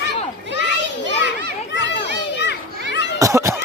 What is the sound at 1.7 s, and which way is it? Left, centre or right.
Children playing, left.